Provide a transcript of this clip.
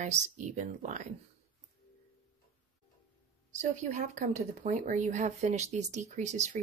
Nice even line. So if you have come to the point where you have finished these decreases for